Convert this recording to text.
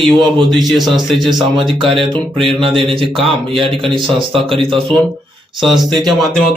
युवा बौद्धिक संस्थेचे सामाजिक कार्यातून प्रेरणा देण्याचे काम या ठिकाणी संस्था करीत असून संस्थेच्या माध्यमातून.